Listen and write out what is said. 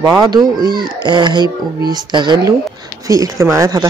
بعض، وهيبقوا بيستغلوا في اجتماعات.